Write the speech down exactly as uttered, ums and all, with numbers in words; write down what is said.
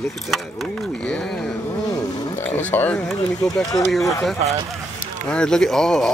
Look at that. Oh, yeah. Oh, okay. That was hard. All right, let me go back over here real fast. All right, look at, oh.